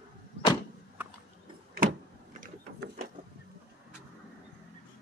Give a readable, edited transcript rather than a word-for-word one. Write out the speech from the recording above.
(no speech)